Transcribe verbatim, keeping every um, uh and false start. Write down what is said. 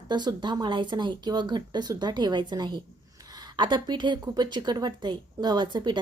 सुद्धा मळायचं नाही किंवा घट्टसुद्धा ठेवायचं नाही. आता पीठ हे खूपच चिकट वाटतंय गव्हाचं पीठ.